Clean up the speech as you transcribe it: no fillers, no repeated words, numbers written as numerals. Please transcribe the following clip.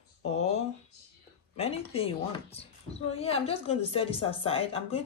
or anything you want. So yeah, I'm just going to set this aside. I'm going